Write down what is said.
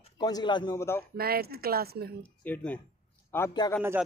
कौन सी क्लास में हो बताओ? मैं 8th class में हूँ। 8 में। आप क्या करना चाहते?